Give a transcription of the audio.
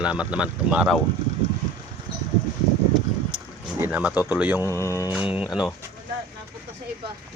Salamat naman tumaraw. Hindi na matutuloy yung ano. Wala, napunta sa iba.